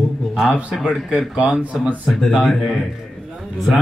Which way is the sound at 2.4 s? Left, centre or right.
Centre.